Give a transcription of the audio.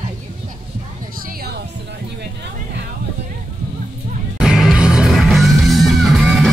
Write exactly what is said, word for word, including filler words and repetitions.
No, she asked and I, you went, oh, now.